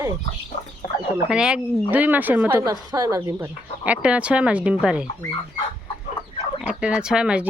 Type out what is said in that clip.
মানে 1-2 মাসের মতো। 6 মাস ডিম পারে। একটা না 6 মাস ডিম পারে, একটা না 6 মাস।